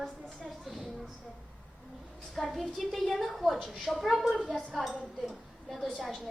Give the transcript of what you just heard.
Власне серце принесе. Скарбів, діти, я не хочу, що робив я скарбом тим недосяжне.